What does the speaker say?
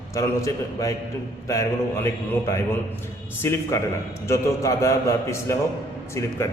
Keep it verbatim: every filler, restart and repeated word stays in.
কারণ হচ্ছে বাইকটির টায়ারগুলো অনেক মোটা এবং স্লিপ কাটে না, যত কাদা বা পিছলা হোক স্লিপ কাটবে।